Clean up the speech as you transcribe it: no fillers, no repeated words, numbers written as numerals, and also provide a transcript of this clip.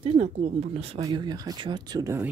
Ты на клумбу на свою я хочу отсюда.